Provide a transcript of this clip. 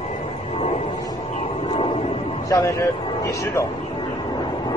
下面是第10种。